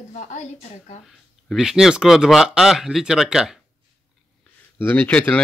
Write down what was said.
2А, литера К. Вишневского 2А, литера К. Замечательное.